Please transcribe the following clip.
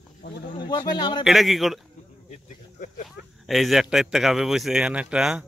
এটা কি করে? এই যে একটা ইত্তেখাবে বইছে এখানে একটা।